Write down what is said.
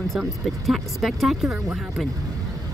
Something spectacular will happen.